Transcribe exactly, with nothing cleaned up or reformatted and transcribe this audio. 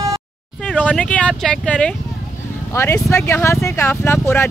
रौनकें आप चेक करें। और इस वक्त यहाँ से काफिला पूरा।